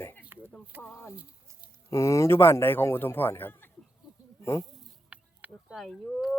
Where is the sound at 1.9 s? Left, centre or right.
Left.